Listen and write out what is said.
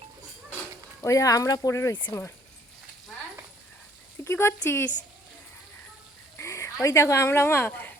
ওই আমরা পড়ে রয়েছে মা। তুই কি করছিস? ওই দেখো আমরা মা।